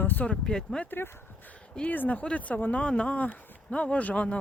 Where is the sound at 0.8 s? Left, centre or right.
Left.